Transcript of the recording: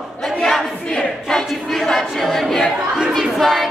Let the atmosphere, can't you feel that chill in here? Blue team flag.